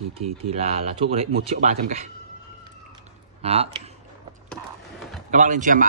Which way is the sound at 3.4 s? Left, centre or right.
Centre.